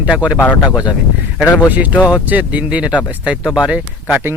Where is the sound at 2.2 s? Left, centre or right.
Right.